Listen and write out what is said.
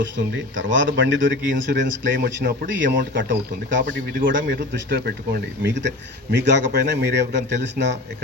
వస్తుంది. తర్వాత బండి దొరికి ఇన్సూరెన్స్ క్లెయిమ్ వచ్చినప్పుడు ఈ అమౌంట్ కట్ అవుతుంది. కాబట్టి ఇది కూడా మీరు దృష్టిలో పెట్టుకోండి. మీకు కాకపోయినా మీరు ఎవరైనా తెలిసినా.